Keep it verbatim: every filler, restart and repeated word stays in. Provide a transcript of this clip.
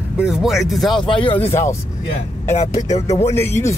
But there's one at this house right here or this house. Yeah. And I picked the, the one that you just.